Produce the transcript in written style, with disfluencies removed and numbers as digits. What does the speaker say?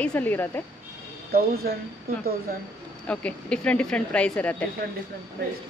ಪ್ರೈಸಲ್ಲಿ ಇರುತ್ತೆ? 1000, 2000. Okay, different different price ಇರುತ್ತೆ. Different different price.